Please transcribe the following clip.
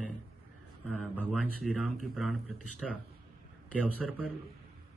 भगवान श्री राम की प्राण प्रतिष्ठा के अवसर पर।